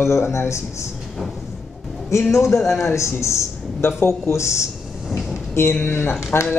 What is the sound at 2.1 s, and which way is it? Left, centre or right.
A man's voice, left.